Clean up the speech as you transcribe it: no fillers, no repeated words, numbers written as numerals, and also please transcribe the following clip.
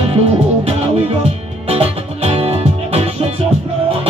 Flow, we go.